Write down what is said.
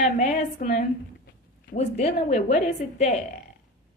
Masculine was dealing with. What is it that